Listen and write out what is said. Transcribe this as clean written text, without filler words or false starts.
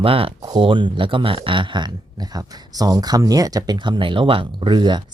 ว่าคนแล้วก็มาอาหารนะครับสองคำนี้จะเป็นคำไหนระหว่างเรือ